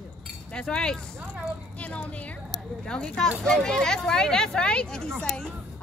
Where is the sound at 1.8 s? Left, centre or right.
Left.